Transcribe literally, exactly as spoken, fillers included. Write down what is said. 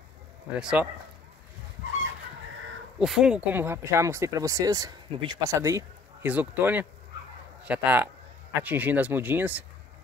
Olha só. O fungo, como já mostrei para vocês no vídeo passado aí, Rhizoctonia, já tá atingindo as mudinhas.